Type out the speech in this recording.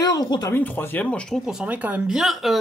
Et donc on termine troisième, moi je trouve qu'on s'en est quand même bien.